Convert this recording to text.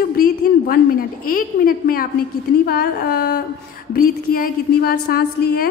Breathe in 1 minute, एक minute में आपने कितनी बार ब्रीथ किया है, कितनी बार सांस ली है।